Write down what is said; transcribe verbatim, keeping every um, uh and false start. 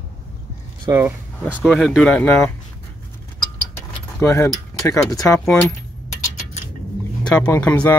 So let's go ahead and do that now. Go ahead, take out the top one. Top one comes out.